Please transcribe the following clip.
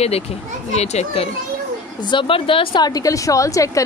ये देखें, ये चेक करें, ज़बरदस्त article. Shawl check करें।